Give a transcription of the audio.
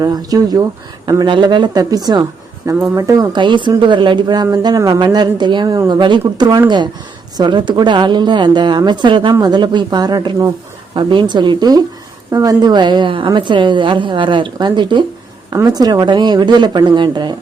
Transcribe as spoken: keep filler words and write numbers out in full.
ஐயோ, நம்ம நல்ல வேளை தப்பிச்சோம், நம்ம மட்டும் கையை சுண்டு வரல அடிபடாம இருந்தா நம்ம மன்னர்னு தெரியாம இவங்க பலி கொடுத்துருவானுங்க, சொல்றதுக்கு கூட ஆள் இல்லை, அந்த அமைச்சரை தான் முதல்ல போய் பாராட்டணும் அப்படின்னு சொல்லிட்டு வந்து அமைச்சர் வர்றாரு. வந்துட்டு அமைச்சரை உடனே விடுதலை பண்ணுங்கன்றார்.